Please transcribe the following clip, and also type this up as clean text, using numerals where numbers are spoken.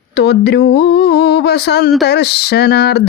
ത്വദ്രൂപസന്ദർശനാർത്ഥം.